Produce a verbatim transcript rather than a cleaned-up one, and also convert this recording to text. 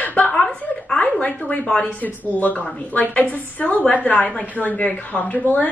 But honestly, like, I like the way bodysuits look on me. Like, it's a silhouette that I'm like feeling very comfortable in.